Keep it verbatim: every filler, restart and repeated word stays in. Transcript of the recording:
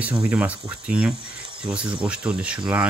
Esse é um vídeo mais curtinho. Se vocês gostou, deixa o like.